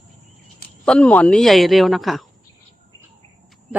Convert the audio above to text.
ต้นหมอนนี่ใหญ่เร็วนะคะ